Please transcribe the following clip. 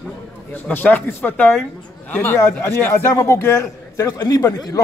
נשכתי שפתיים, כי אני האדם הבוגר, אני בניתי, לא.